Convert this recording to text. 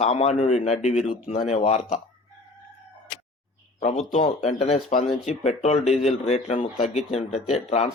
సామాన్యుడి నడ్డి విరుగుతుందనే వార్త. ప్రభుత్వం వెంటనే స్పందించి పెట్రోల్, డీజిల్ రేట్లను తగ్గించినట్లయితే.